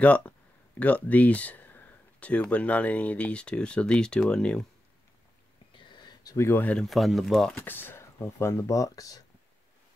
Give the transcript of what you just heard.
Got these two, but not any of these two, so these two are new. So we go ahead and find the box. I'll find the box.